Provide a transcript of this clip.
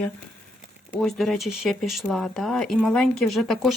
Ось, до речі, ще пішла, да? І маленькі вже також.